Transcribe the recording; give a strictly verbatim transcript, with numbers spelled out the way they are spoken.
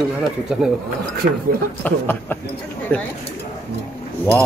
하나 줬잖아요. 그런 거야? 와.